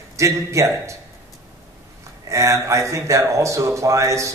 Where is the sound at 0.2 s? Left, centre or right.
Right.